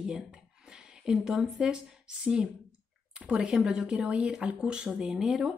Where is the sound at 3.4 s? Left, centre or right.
Centre.